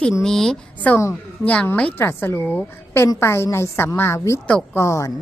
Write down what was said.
ถินนี้ทรงยังไม่ตรัสรู้เป็นไปในสัมมาวิตกก่อน